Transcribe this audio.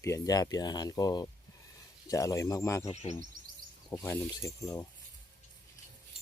เปลี่ยนหญ้าเปลี่ยนอาหารก็ จะอร่อยมากๆครับผม พ่อพายหนุ่มเสกของเรา